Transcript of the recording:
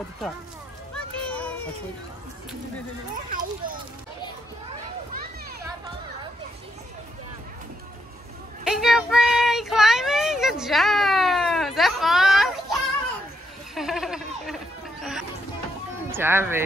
At the top. That's right. Hey, girlfriend, you climbing? Good job. Is that fun? Good job, baby.